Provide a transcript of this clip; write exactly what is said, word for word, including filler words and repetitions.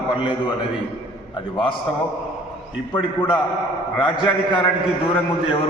పర్లేదు అనేది అది వాస్తవం. ఇప్పటికి కూడా రాజ్యాధికారానికి దూరంగా ఉంది ఎవరు?